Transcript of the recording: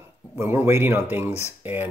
When we're waiting on things and